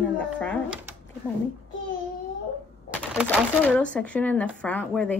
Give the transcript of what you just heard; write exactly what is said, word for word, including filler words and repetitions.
In the front. Okay, mommy. There's also a little section in the front where they